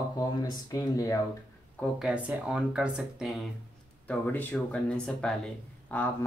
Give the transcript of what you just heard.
Home screen layout को कैसे on कर सकते हैं। तो वीडियो शुरू करने से पहले आप।